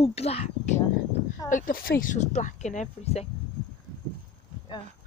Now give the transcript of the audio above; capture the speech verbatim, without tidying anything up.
Black. Yeah. Like the face was black and everything. Yeah.